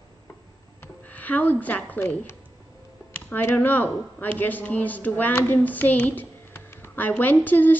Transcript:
How exactly? I don't know. I just used a random seed. I went to the